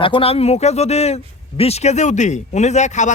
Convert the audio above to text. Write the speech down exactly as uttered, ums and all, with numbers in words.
এখন আমি মুখে যদি বিশ কেজিও দিই, উনি যা খাবার।